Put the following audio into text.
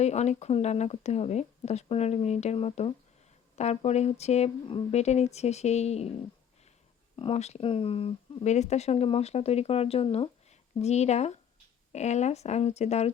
অনেকক্ষণ রান্না করতে হবে, 10-15 মিনিটের মতো। তারপরে হচ্ছে বেটে নিচ্ছে সেই মশলা বেরেস্তার সঙ্গে মশলা তৈরি করার জন্য জিরা, এলাচ আর হচ্ছে।